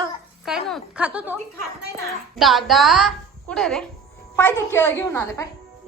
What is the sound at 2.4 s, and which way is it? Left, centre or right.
A child's voice, centre.